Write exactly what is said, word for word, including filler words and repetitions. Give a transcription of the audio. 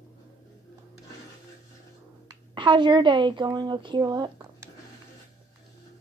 How's your day going, Okirlek?